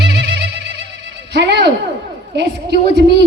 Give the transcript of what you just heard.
Hello, excuse me.